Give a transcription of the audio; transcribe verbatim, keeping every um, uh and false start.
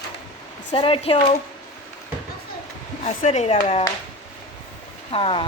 सरळ ठेव. असं रे दादा. हा.